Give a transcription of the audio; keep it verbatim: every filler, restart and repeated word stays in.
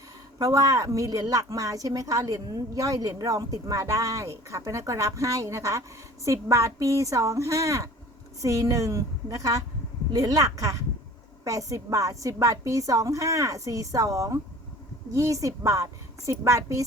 เพราะว่ามีเหรียญหลักมาใช่ไหมคะ เหรียญย่อยเหรียญรองติดมาได้ค่ะป้านัทก็รับให้นะคะ สิบ บาทปี สองห้าสี่หนึ่ง นะคะ เหรียญหลักค่ะ แปดสิบ บาท สิบ บาทปี สองห้าสี่สอง ยี่สิบ บาท สิบ บาทปี